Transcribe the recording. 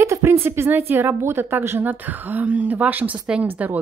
Это, в принципе, знаете, работа также над вашим состоянием здоровья.